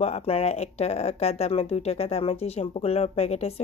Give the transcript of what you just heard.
আপনারা 1 টাকা দামে 2 টাকা দামে যে শ্যাম্পুগুলোর প্যাকেট আছে।